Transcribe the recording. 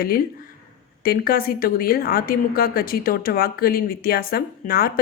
தென்காசி தொகுதியில் அதிமுக கட்சி தோற்ற வாக்குகளின் வித்தியாசம்.